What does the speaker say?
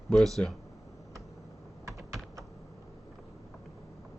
뭐였어요?